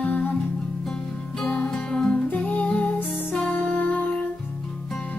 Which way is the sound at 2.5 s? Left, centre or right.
Left.